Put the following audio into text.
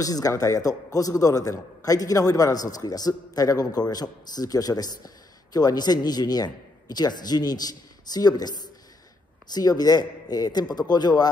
静かなタイヤと高速道路での快適なホイールバランスを作り出す平ゴム工業所鈴木義雄です。今日は2022年1月12日水曜日です。水曜日で、店舗と工場は